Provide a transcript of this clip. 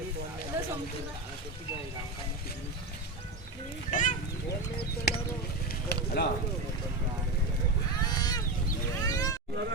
Halo.